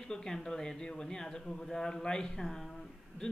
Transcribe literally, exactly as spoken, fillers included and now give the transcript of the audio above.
को क्यान्डल हेर्ने हो भने आजको बजारलाई जुन।